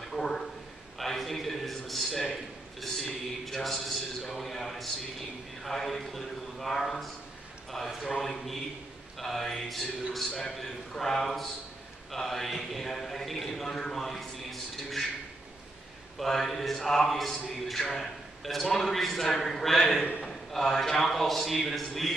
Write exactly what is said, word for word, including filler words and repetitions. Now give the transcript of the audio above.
Court. I think that it is a mistake to see justices going out and speaking in highly political environments, uh, throwing meat uh, to the respective crowds, uh, and I think it undermines the institution. But it is obviously the trend. That's one of the reasons I regretted uh, John Paul Stevens leaving.